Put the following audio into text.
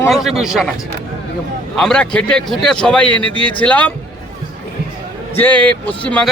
Contribution আছে। আমরা খেটে খুঁটে সবাই এনে দিয়েছিলাম যে পশ্চিমবাংলা।